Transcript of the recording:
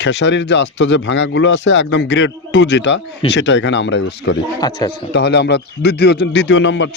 খেসারির যে আস্ত যে ভাঙাগুলো আছে একদম গ্রেড 2 যেটা, সেটা এখানে আমরা ইউজ করি। আচ্ছা আচ্ছা। তাহলে আমরা দ্বিতীয় নম্বর।